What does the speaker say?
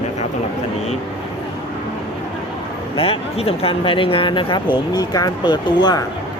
นะครับสำหรับคันนี้ และที่สำคัญภายในงานนะครับผมมีการเปิดตัว